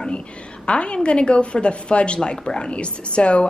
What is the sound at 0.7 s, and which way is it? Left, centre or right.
A woman's voice, left.